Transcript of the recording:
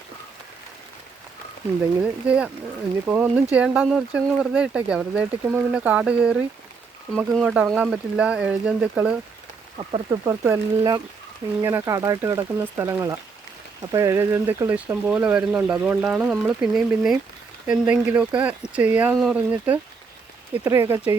എന്തെങ്കിലും ചെയ്യാം. ഇനിയിപ്പോൾ ഒന്നും ചെയ്യണ്ടെന്ന് വെച്ചങ്ങ് വെറുതെ ഇട്ടേക്കാം. വെറുതെ ഇട്ടേക്കുമ്പോൾ പിന്നെ കാട് കയറി നമുക്കിങ്ങോട്ട് ഇറങ്ങാൻ പറ്റില്ല. ഇഴജന്തുക്കൾ അപ്പുറത്തും ഇപ്പുറത്തും എല്ലാം ഇങ്ങനെ കാടായിട്ട് കിടക്കുന്ന സ്ഥലങ്ങളാണ്. അപ്പോൾ ഇഴജന്തുക്കൾ ഇഷ്ടംപോലെ വരുന്നുണ്ട്. അതുകൊണ്ടാണ് നമ്മൾ പിന്നെയും പിന്നെയും എന്തെങ്കിലുമൊക്കെ ചെയ്യാമെന്ന് പറഞ്ഞിട്ട് ഇത്രയൊക്കെ.